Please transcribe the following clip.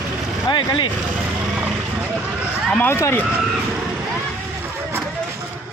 હવે કલી, આમાં આવતા રહ્યો.